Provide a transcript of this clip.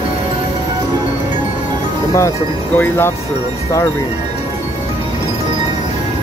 Come on, so we can go eat lobster. I'm starving.